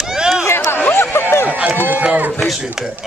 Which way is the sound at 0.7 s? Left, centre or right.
Left.